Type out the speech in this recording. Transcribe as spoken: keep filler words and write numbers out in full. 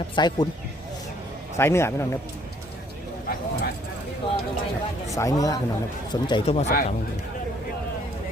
สายขุน สายเนื้อพี่น้องครับ สายเนื้อพี่น้องครับสนใจโทรมาสอบถามกัน